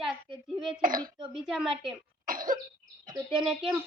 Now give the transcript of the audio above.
તે જીવે છે તો બીજા માટે, તો તેને કેમ?